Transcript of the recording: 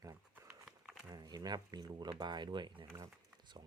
นะครับ เห็นไหมครับมีรูระบายด้วยนะครับสอง